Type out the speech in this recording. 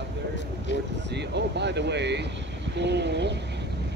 Out there in the Georgia Sea. Oh, by the way, Cole.